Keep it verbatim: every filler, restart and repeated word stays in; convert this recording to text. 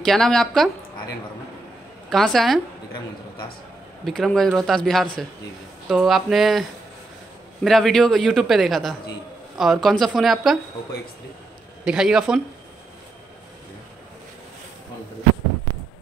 क्या नाम है आपका? आर्यन वर्मा। कहाँ से आए हैं? विक्रमगंज रोहतास। विक्रमगंज रोहतास बिहार से। जी जी। तो आपने मेरा वीडियो यूट्यूब पे देखा था? जी। और कौन सा फ़ोन है आपका? Poco x three. दिखाइएगा फ़ोन।